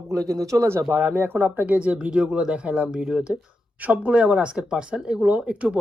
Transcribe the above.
কিন্তু চলে যাবে। আর আমি এখন আপনাকে যে ভিডিওগুলো দেখাইলাম ভিডিওতে, সবগুলোই আমার আজকের পার্সেল, এগুলো একটু।